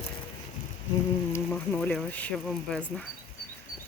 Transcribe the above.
Магнолія вообще бомбезна.